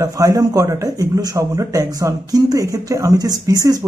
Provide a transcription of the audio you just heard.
ফাইলাম chordata, এগুলো সব হলো ট্যাক্সন। কিন্তু এক্ষেত্রে আমি যে স্পিসিস